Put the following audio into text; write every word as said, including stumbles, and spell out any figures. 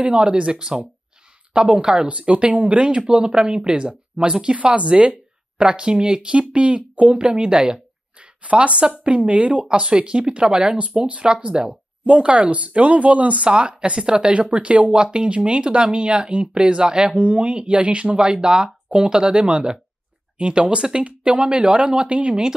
Na hora da execução. Tá bom, Carlos, eu tenho um grande plano para minha empresa, mas o que fazer para que minha equipe compre a minha ideia? Faça primeiro a sua equipe trabalhar nos pontos fracos dela. Bom, Carlos, eu não vou lançar essa estratégia porque o atendimento da minha empresa é ruim e a gente não vai dar conta da demanda. Então você tem que ter uma melhora no atendimento.